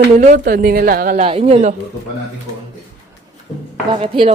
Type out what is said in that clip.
Niluto, hindi nila akalain yun, no? Luto pa natin konti. Bakit hilaw?